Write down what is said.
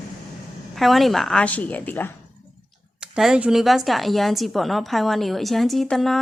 Pile 1 တွေမှာအားရှိရဲ့ဒီလား။ဒါကြောင့် universe ကအရမ်းကြီးပေါ့နော်pile 1 တွေကိုအရမ်းကြီးသနား။